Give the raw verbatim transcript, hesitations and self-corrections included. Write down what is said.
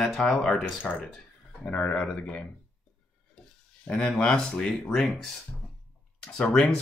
That tile are discarded and are out of the game. And then lastly, rings. So rings